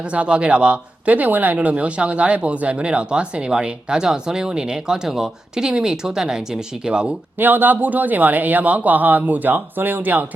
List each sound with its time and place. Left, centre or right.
0.0 s speech: right
7.3 s speech: right